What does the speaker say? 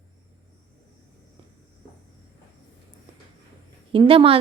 இந்த மாதிரி.